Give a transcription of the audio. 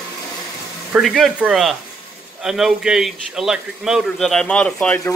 Pretty good for a no-gauge electric motor that I modified to